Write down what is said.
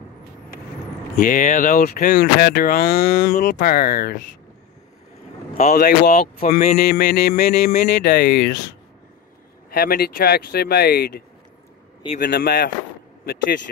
Yeah, those coons had their own little pairs. Oh, they walked for many, many, many, many days. How many tracks they made, even the mathematician.